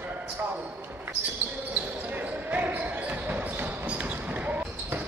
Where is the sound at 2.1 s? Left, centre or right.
Right.